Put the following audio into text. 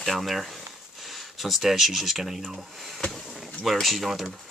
Down there. So instead, she's just gonna, you know, whatever she's going through.